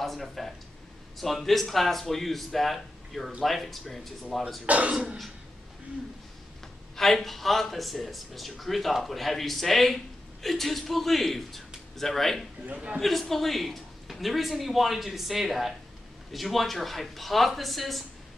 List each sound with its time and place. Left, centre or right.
0.0 s speech: centre
4.6 s speech: right
7.0 s speech: centre
12.7 s a man's voice: right
13.0 s speech: centre